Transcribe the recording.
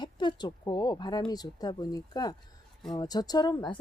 햇볕 좋고 바람이 좋다 보니까 저처럼.